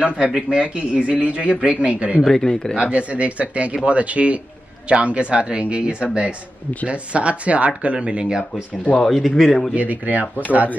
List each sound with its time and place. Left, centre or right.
0.0 s speech: right
2.2 s speech: centre
2.8 s speech: right
8.9 s speech: centre
9.8 s speech: right